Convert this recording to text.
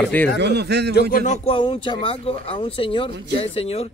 Yo no sé. Yo conozco a un chamaco, a un señor, ya es señor.